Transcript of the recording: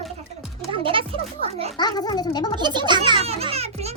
이거 한 4달 3번 쓴 거 같은데? 나랑 가져왔는데 전 4번밖에 못 이게 진짜 안 나와. 맨날.